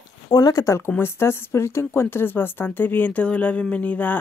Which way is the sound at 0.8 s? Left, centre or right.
Left.